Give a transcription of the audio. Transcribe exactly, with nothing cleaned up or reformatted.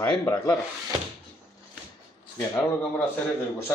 Hembra, claro. Bien, ahora lo que vamos a hacer es deshuesar.